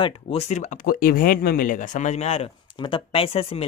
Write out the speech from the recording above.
But वो सिर्फ आपको इवेंट में मिलेगा, समझ में आ रहा है, मतलब पैसे से मिलेगा।